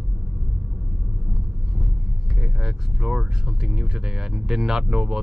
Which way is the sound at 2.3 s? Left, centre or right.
Centre.